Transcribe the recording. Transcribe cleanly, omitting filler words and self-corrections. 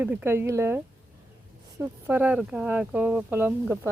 இது கையில் சூப்பராக இருக்கா கோவப்பழம்? இங்கே.